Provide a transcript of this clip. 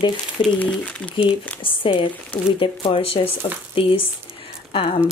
The free gift set with the purchase of this.